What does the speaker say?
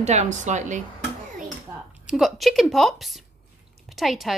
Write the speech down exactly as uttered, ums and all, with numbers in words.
Down slightly. We've got chicken pops, potato.